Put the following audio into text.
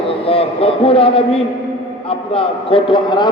রব্বুল আলামিন, আমরা কত আরাম।